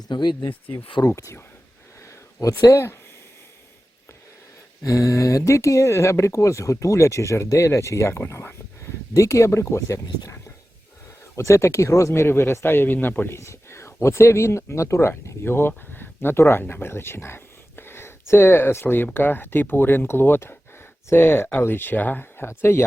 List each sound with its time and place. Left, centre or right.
1.0 s speech: left
2.0 s a sound: left
4.8 s speech: left
9.1 s speech: left
11.3 s speech: left
12.2 s speech: left
13.3 s speech: left
15.4 s speech: left
22.4 s speech: left